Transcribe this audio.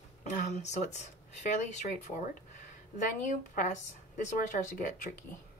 So it's fairly straightforward. Then you press, this is where it starts to get tricky.